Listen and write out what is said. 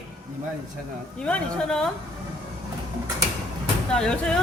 22,000원. 22,000원. 자, 여세요.